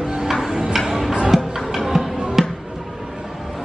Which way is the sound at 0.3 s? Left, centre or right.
Centre.